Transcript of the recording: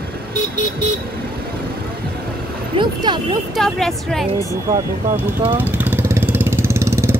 Rooftop restaurant. ঢুকা ঢুকা ঢুকা।